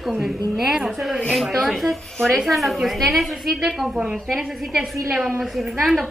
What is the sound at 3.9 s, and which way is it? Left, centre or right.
Speech, right.